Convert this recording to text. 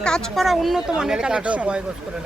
কাজ করা উন্নত মানের কালেকশন।